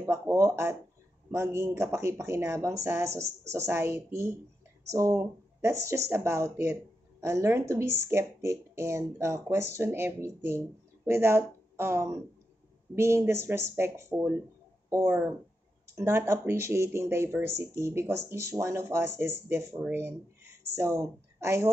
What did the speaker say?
Ako at maging kapaki-pakinabang sa society. So, that's just about it. Learn to be skeptic and question everything without being disrespectful or not appreciating diversity because each one of us is different. So, I hope